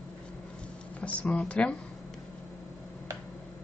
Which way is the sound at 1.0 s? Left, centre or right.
Centre.